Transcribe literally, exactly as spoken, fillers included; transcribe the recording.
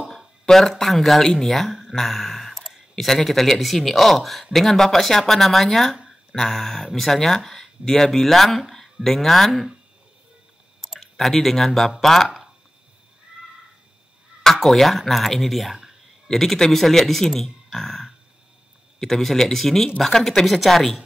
Per tanggal ini ya. Nah, misalnya kita lihat di sini. Oh, dengan Bapak siapa namanya? Nah, misalnya dia bilang dengan tadi dengan Bapak Ako ya. Nah, ini dia. Jadi kita bisa lihat di sini. Nah, kita bisa lihat di sini, bahkan kita bisa cari.